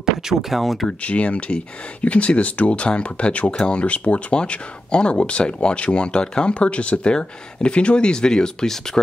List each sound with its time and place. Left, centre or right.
0.0 s speech: centre
0.8 s speech: left